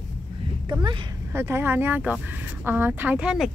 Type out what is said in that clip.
咁咧，去睇下呢一個Titanic。